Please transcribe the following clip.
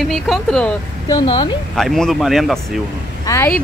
Me encontrou. Teu nome? Raimundo Mariano da Silva. Aí.